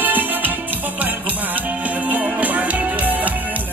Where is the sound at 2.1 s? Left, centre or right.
Right.